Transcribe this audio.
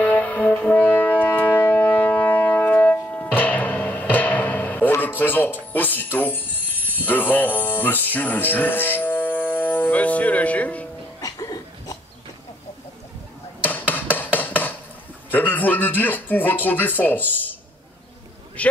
On le présente aussitôt devant Monsieur le juge. Monsieur le juge. Qu'avez-vous à nous dire pour votre défense?